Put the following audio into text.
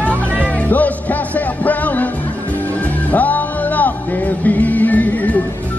Those cats, they are prowling all along their beat.